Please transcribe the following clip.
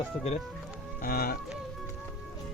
আস্তে করে।